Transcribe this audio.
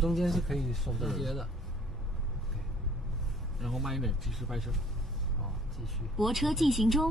中间是可以手动接的。然后慢一点，继续拍摄。哦，继续。泊车进行中。